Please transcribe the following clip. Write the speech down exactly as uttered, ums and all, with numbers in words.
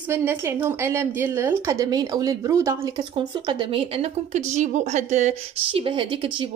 بالنسبة للناس اللي عندهم الام ديال القدمين أو البرودة اللي كتكون في القدمين، انكم كتجيبوا هاد الشيبة هذه كتجيبوا.